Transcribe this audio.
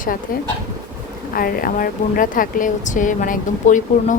সাথে। আর আমার বোনরা থাকলে হচ্ছে মানে একদম পরিপূর্ণ।